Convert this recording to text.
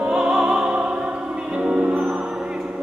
Dark midnight.